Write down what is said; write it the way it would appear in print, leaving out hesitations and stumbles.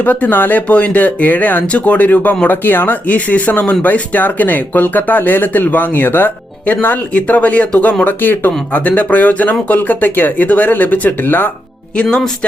24.75 കോടി രൂപ മുടക്കിയാണ് ഈ സീസണ് മുൻപായി സ്റ്റാർക്കിനെ കൊൽക്കത്ത ലേലത്തിൽ വാങ്ങിയത്. എന്നാൽ ഇത്ര വലിയ തുക മുടക്കിയിട്ടും അതിന്റെ പ്രയോജനം കൊൽക്കത്തയ്ക്ക് ഇതുവരെ ലഭിച്ചിട്ടില്ല. ഇന്നും.